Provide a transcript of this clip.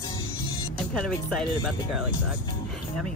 I'm kind of excited about the garlic dog. Yummy.